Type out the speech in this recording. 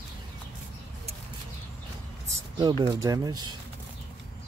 It's a little bit of damage.